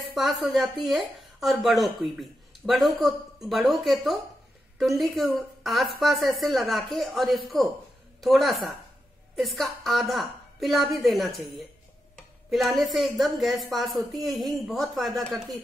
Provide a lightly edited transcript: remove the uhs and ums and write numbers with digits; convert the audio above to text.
पास हो जाती है। और बड़ों की भी, बड़ों के तो टुंडी के आसपास ऐसे लगा के और इसको थोड़ा सा इसका आधा पिला भी देना चाहिए। पिलाने से एकदम गैस पास होती है। हींग बहुत फायदा करती।